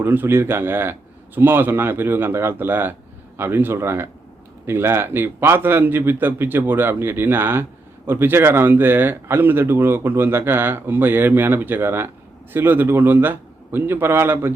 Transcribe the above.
போடுன்னு சொல்லியிருக்காங்க. சும்மாவா சொன்னாங்க பெரியவங்க அந்த காலத்தில் அப்படின்னு சொல்கிறாங்க. சரிங்களா? நீங்கள் பாத்திரம் அஞ்சு பிச்சை போடு அப்படின்னு கேட்டிங்கன்னா, ஒரு பிச்சைக்காரன் வந்து அலுமினிய தட்டு கொண்டு வந்தாக்கா ரொம்ப ஏழ்மையான பிச்சைக்காரன். சில்வர் தட்டு கொண்டு வந்தால் கொஞ்சம் பரவாயில்ல, இப்போ.